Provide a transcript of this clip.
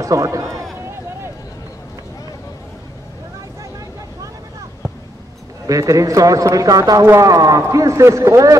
Shot, बेहतरीन shot Sunil का आता हुआ, फिर से स्कोर।